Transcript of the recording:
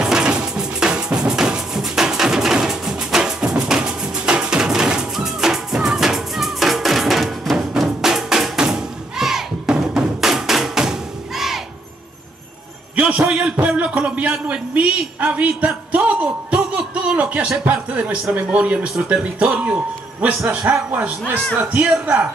Yo soy el pueblo colombiano, en mí habita todo, todo, todo lo que hace parte de nuestra memoria, nuestro territorio, nuestras aguas, nuestra tierra.